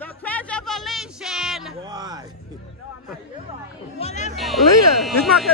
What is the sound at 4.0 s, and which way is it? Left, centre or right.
Music, left.